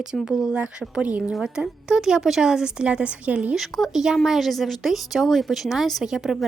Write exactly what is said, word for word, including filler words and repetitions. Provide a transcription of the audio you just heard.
Потім було легше порівнювати. Тут я почала застеляти своє ліжко, і я майже завжди з цього і починаю своє прибирання.